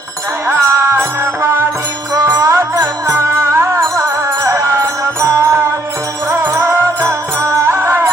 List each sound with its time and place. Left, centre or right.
0.4 s music: right
2.1 s music: right